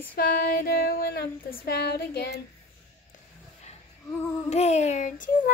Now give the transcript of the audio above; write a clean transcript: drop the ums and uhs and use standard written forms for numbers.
Spider went up the spout again. Bear, do you